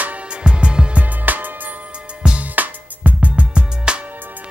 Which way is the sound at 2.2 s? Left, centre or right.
Right.